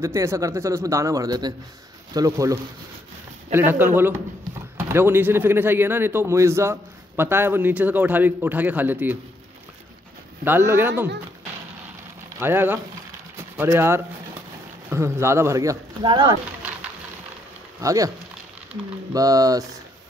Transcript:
देते हैं, ऐसा करते हैं, चलो इसमें दाना भर देते हैं। चलो खोलो, पहले ढक्कन खोलो। देखो नीचे नहीं फेंकने चाहिए ना, नहीं तो मुइज़्ज़ा पता है वो नीचे से का उठा के खा लेती है। डाल लोगे ना तुम, आ जाएगा। अरे यार ज़्यादा भर गया, ज़्यादा आ गया बस।